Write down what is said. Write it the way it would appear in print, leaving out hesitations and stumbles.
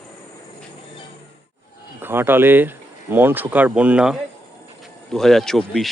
ঘাটালের মনসুকার বন্যা 2024।